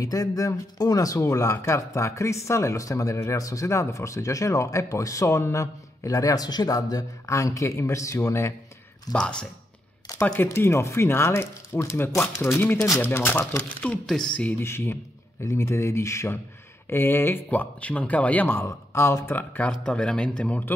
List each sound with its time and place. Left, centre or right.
0.0 s speech: left
9.1 s speech: centre
10.5 s speech: left
14.0 s speech: centre
14.6 s speech: left; by 20.6 s centre